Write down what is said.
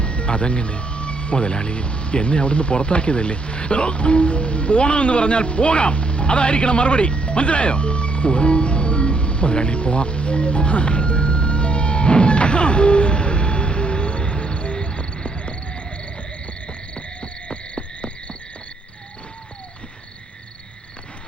അതെങ്ങനെ മുതലാളി എന്നെ അവിടുന്ന് പുറത്താക്കിയതല്ലേ? പോണമെന്ന് പറഞ്ഞാൽ പോകാം, അതായിരിക്കണം മറുപടി. മനസ്സിലായോ? ഉവ്വ്. മുതലാളി പോവാം.